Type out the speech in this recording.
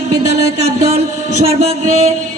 বিদ্যালয় কাপদল সর্বাগ্রে।